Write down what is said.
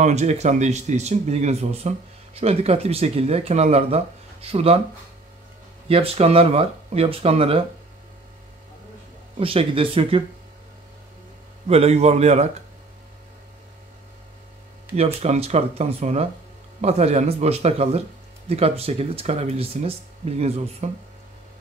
Önce ekran değiştiği için bilginiz olsun. Şöyle dikkatli bir şekilde kenarlarda şuradan yapışkanlar var. O yapışkanları bu şekilde söküp böyle yuvarlayarak yapışkanı çıkardıktan sonra bataryanız boşta kalır. Dikkatli bir şekilde çıkarabilirsiniz. Bilginiz olsun.